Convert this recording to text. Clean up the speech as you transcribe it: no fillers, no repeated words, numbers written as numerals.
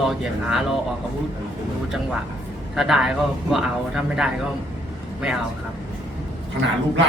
อเขี่ยขารอออกอาวุธดูจังหวะ ถ้าได้ก็เอาถ้าไม่ได้ก็ ไม่เอาครับ ขนาดรูปร่าง